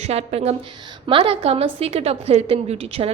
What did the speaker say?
Share பண்ணுங்கள். மறக்காமல் Secret of Health and Beauty channel.